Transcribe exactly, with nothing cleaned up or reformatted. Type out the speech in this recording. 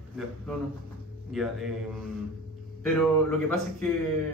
Ya. No, no. Ya, eh, Pero lo que pasa es que.